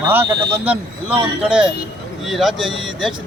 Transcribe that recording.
ಮಹಾಗಠಬಂಧನ್ ಎಲ್ಲೋ ಒಂದು ಕಡೆ ಈ ರಾಜ್ಯ, ಈ ದೇಶದ.